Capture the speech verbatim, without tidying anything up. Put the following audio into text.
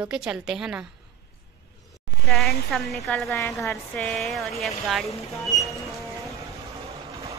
के चलते हैं ना। फ्रेंड्स हम निकल गए हैं घर से और ये अब गाड़ी निकाल रहे हैं।